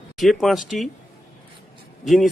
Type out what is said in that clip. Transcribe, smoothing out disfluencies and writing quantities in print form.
যে পাঁচটি জিনিস।